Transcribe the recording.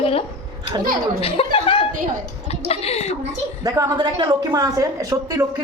দেখো আমাদের একটা লক্ষ্মী মা আছে, সত্যি লক্ষ্মী।